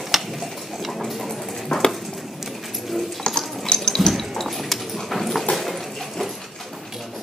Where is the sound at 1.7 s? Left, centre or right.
Left.